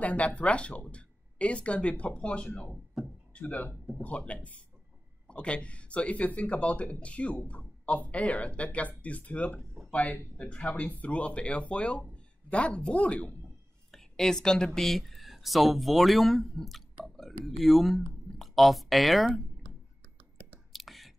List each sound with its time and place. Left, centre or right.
0.0 s speech: centre
13.9 s speech: centre
20.7 s whispering: centre